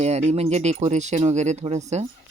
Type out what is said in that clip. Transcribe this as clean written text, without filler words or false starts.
तयारी म्हणजे डेकोरेशन वगैरे थोडंसं.